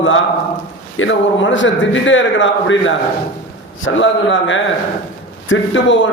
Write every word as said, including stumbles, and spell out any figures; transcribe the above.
என்ன ஒரு மனுஷன் திட்டிட்டே இருக்கிறான் அப்படின்னாங்க. சல்லா சொன்னாங்க, திட்டுபவன்.